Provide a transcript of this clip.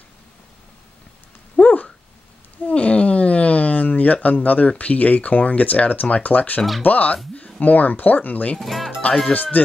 Woo! And yet another P Acorn gets added to my collection. But, more importantly, I just did.